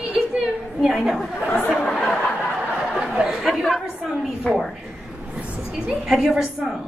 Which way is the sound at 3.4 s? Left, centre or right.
Centre.